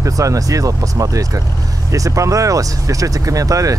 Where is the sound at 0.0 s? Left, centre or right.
Right.